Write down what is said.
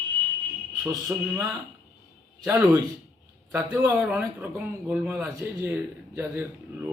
শস্য বিমা চালু হয়েছে, তাতেও আবার অনেক রকম গোলমাল আছে যে যাদের।